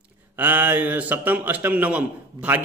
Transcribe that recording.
सप्तम, अष्टम, नवम, भाग्य।